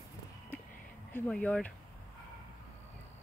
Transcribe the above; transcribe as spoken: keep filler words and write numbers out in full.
This is my yard.